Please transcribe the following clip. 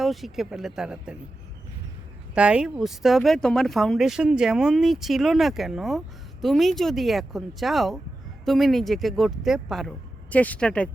শিখে ফেলে তাড়াতাড়ি। তাই বুঝতে হবে, তোমার ফাউন্ডেশন যেমনই ছিল না কেন, তুমি যদি এখন চাও তুমি নিজেকে গড়তে পারো, চেষ্টাটা।